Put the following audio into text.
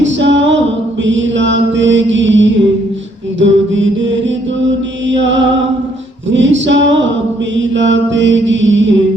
হিসাব মিলাতে গিয়ে দুদিনের দুনিয়া, হিসাব মিলাতে গিয়ে।